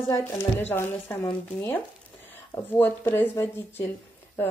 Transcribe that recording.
Она лежала на самом дне. Вот, производитель.